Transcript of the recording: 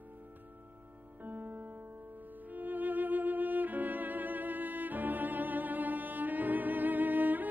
(no speech)